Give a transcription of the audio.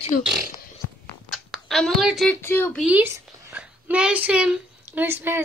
I'm allergic to bees, medicine.